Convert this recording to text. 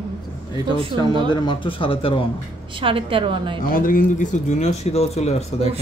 এটা হচ্ছে আমাদের মাত্র 13.5 আনা। 13.5 আনা। আমাদের কিন্তু কিছু জুনিয়র সীতাও চলে আসছে দেখেন।